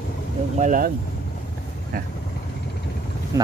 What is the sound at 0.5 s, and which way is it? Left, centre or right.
Speech, right.